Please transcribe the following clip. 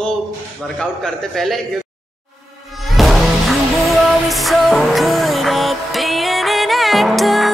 तो वर्कआउट करते पहले। You were always so good at being an actor.